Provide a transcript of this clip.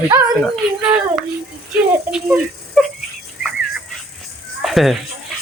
হইতেছে না।